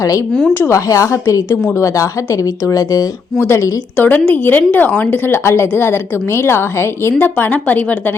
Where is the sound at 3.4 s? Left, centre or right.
Left.